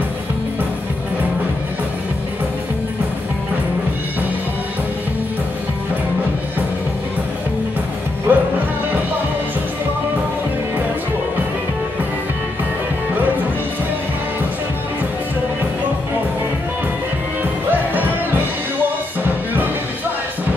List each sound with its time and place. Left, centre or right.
8.3 s music: right
17.4 s music: right
19.2 s music: right